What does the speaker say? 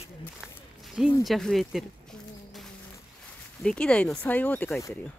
神社増えてる。歴代の最王って書いてるよ。